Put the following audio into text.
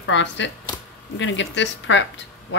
Frost it. I'm going to get this prepped.